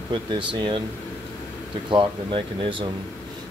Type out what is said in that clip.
Put this in to clock the mechanism.